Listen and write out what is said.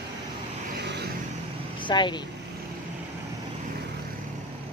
Exciting.